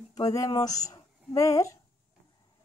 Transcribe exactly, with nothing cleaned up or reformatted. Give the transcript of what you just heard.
Podemos ver.